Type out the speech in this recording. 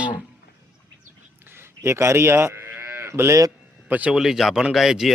એક આરિયા બ્લેક, પછી ઓલી જાભણ ગાય જે.